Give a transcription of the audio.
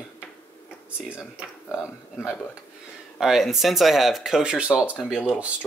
Season in my book. All right, and since I have kosher salt, it's going to be a little